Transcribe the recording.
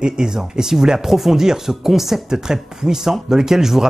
et aisant. Et si vous voulez approfondir ce concept très puissant dans lequel je vous